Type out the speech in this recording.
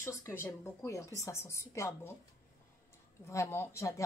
Chose que j'aime beaucoup et en plus ça sent super bon. Vraiment, j'adhère.